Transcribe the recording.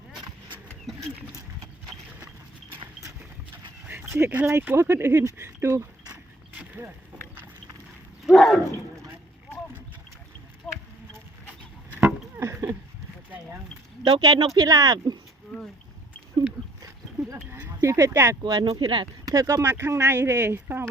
เด็กอะไรกลัวคนอื่น ดู ตกแกนกพิราบ พี่เพชรจากลัวนกพิราบ เธอก็มาข้างในเลยเพราะ